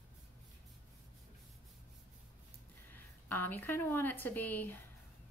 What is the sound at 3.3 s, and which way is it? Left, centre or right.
Speech, centre.